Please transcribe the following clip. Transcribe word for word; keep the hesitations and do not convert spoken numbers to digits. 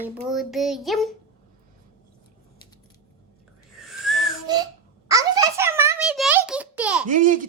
Buradayım. Arkadaşlar, Mami nereye gitti? Nereye gitti?